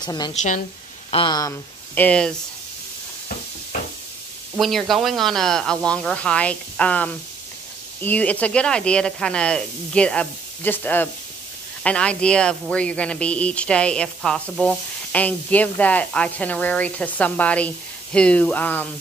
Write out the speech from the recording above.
To mention is when you're going on a longer hike, it's a good idea to kind of get an idea of where you're going to be each day if possible, and give that itinerary to somebody who